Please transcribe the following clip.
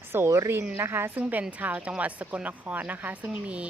โสรินนะคะ ซึ่งเป็นชาวจังหวัดสกลนครนะคะ ซึ่งมี